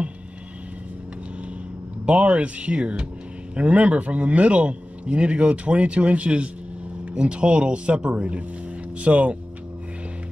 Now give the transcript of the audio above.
Bar is here. And remember, from the middle, you need to go 22 inches in total separated. So